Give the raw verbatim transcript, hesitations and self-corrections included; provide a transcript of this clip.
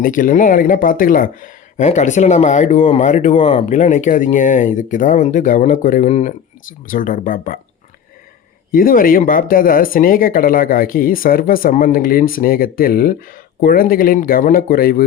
இன்றைக்கி இல்லைன்னா நாளைக்குனா பார்த்துக்கலாம், கடைசியில் நம்ம ஆயிடுவோம், மாறிடுவோம் அப்படிலாம் நினைக்காதீங்க. இதுக்கு தான் வந்து கவனக்குறைவுன்னு சொல்கிறார் பாப்பா. இதுவரையும் பாப்தாதா சிநேக கடலாக ஆகி சர்வ சம்பந்தங்களின் சிநேகத்தில் குழந்தைகளின் கவனக்குறைவு.